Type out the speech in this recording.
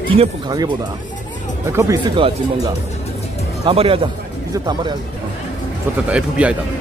기념품 가게보다 커피 있을 것 같지 뭔가. 단발이 하자. 디저트 단발이 하자. 좋됐다. FBI다.